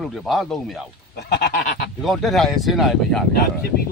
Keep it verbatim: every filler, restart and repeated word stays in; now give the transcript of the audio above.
လုပ်တယ်ဘာသုံးမရဘူးဒီကောင်တက်ထားရင်ဆင်းလာရင်ပဲရတယ်။ ဒါဖြစ်ပြီး။